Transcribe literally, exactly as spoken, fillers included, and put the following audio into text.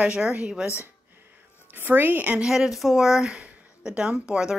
Treasure. He was free and headed for the dump or the